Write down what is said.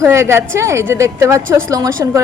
হয়ে গেছে। এই যে দেখতে পাচ্ছ স্লো মোশন করে।